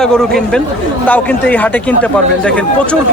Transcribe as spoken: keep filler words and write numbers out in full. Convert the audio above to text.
গরু কিনবেন তাও কিন্তু এই হাটে কিনতে পারবেন। দেখেন প্রচুর।